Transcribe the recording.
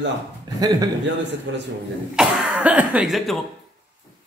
Là. On vient de cette relation. Exactement.